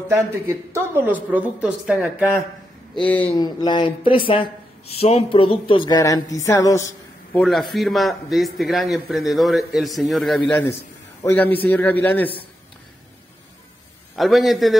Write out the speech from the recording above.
Importante que todos los productos que están acá en la empresa son productos garantizados por la firma de este gran emprendedor, el señor Gavilanes. Oiga, mi señor Gavilanes, al buen entendedor.